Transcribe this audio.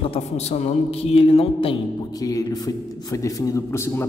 Para estar funcionando que ele não tem, porque ele foi definido para o segundo.